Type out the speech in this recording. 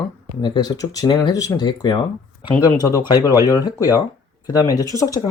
네, 그래서 쭉 진행을 해주시면 되겠고요. 방금 저도 가입을 완료를 했고요. 그 다음에 이제 출석 체크.